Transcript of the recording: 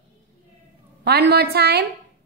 One more time.